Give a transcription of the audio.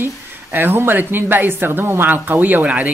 هما الاثنين بقى يستخدموا مع القوية والعاديه.